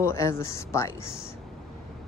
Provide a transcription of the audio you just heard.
As a spice.